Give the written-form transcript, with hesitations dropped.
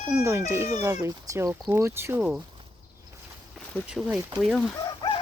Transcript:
콩도 이제 익어가고 있죠. 고추가 있고요.